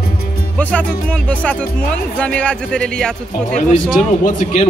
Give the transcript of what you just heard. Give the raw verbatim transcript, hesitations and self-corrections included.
Bonswa tout moun, bonswa tout moun. Zanmi Radio Télé Lia tout kote, All right, ladies and gentlemen, once again,